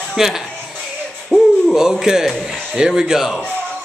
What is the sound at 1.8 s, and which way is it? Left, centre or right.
A man's voice, centre.